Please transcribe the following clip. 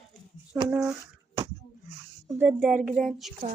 Sonra bu da dergiden çıkan.